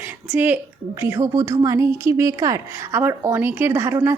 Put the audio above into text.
যে গৃহবধূ মানেই কি বেকার, আবার অনেকের ধারণা।